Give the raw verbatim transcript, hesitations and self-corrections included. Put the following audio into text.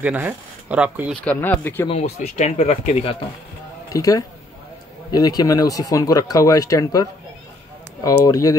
देना है और आपको यूज़ करना है। अब देखिए मैं उस स्टैंड पर रख के दिखाता हूँ, ठीक है। ये देखिए मैंने उसी फ़ोन को रखा हुआ है स्टैंड पर और ये।